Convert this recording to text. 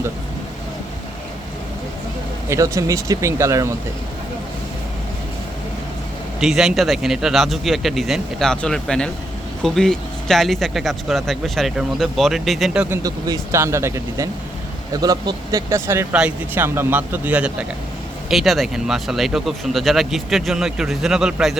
এটা হচ্ছে মিষ্টি পিঙ্ক কালারের মধ্যে। ডিজাইনটা দেখেন, এটা রাজকীয় একটা ডিজাইন। এটা আঁচলের প্যানেল, খুবই স্টাইলিশ একটা কাজ করা থাকবে শাড়িটার মধ্যে। বডির ডিজাইনটাও কিন্তু খুবই স্ট্যান্ডার্ড একটা ডিজাইন। এগুলো প্রত্যেকটা শাড়ির প্রাইস দিচ্ছি আমরা মাত্র 2000 টাকা। এইটা দেখেন মাশাআল্লাহ, এটাও খুব সুন্দর। যারা গিফটের জন্য একটু রিজনেবল প্রাইসের।